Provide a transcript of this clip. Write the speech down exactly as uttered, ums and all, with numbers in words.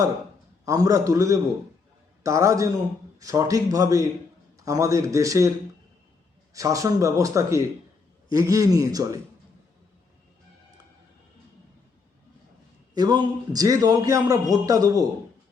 আমরা তুলে দেব, তারা যেন সঠিকভাবে আমাদের দেশের শাসন ব্যবস্থাকে এগিয়ে নিয়ে চলে। এবং যে দলকে আমরা ভোটটা দেবো।